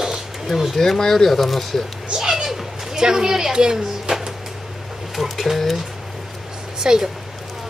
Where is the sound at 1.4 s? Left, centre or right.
Centre.